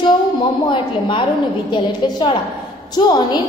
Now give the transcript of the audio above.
જોવું, મમ એટલે મારું ને વિદ્યાલય એટલે શાળા. જો અનિલ.